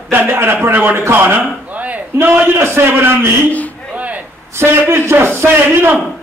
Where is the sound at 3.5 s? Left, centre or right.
Left.